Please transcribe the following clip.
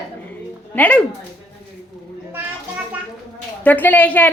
నడు. తొట్లలు వేసాను.